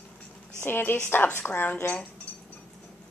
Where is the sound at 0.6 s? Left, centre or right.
Left.